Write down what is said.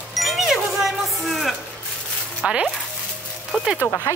ミミでございます。あれ？ポテトが入